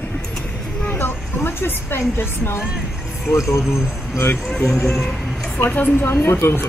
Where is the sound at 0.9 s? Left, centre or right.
Left.